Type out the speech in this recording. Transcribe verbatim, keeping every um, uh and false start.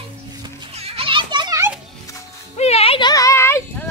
Cái gì vậy? Nữa rồi.